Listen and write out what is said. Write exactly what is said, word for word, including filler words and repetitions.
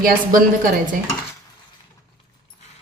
Gas बंद करायचा आहे.